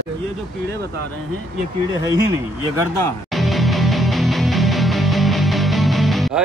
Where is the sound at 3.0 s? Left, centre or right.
Centre.